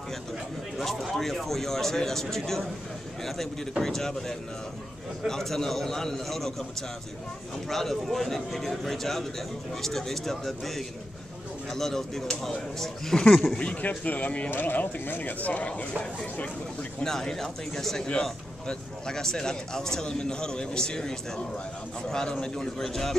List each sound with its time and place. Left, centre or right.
0.7 s a man's voice: centre
7.7 s a man's voice: centre
13.6 s speech: left
17.0 s a man's voice: centre